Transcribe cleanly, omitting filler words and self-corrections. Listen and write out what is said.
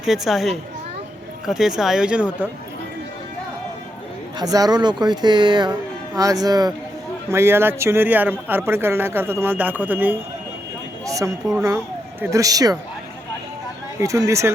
कथेचं आहे, कथेचं आयोजन होतं. हजारो लोक इथे आज मैयाला चुनरी अर्पण करण्याकरता. तुम्हाला दाखवतो मी संपूर्ण ते दृश्य इथून दिसेल.